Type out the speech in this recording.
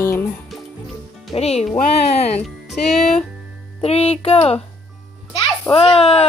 Ready? 1, 2, 3, go. That's Whoa!